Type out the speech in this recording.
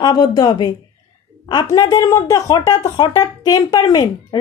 আবদ্ধ হবে। আপনাদের মধ্যে হঠাৎ হঠাৎ টেম্পারমেন্ট,